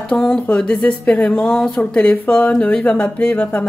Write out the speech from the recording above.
Attendre désespérément sur le téléphone, il va m'appeler, il va pas.